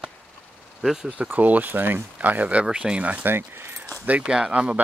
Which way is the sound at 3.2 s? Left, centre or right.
Right.